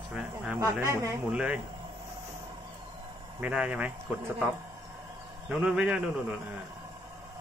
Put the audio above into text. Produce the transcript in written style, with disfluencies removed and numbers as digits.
ใช่ไหมหมุนเลยหมุนเลย ไม่ได้ใช่ไหมกด stop นู่นไม่ได้นู่นนู่น